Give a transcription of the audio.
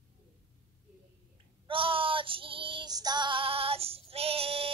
Rotista.